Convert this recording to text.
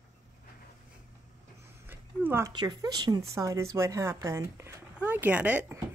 You locked your fish inside is what happened. I get it.